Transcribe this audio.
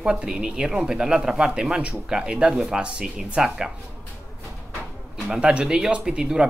Quattrini, irrompe dall'altra parte Manciucca e da due passi in sacca. Il vantaggio degli ospiti dura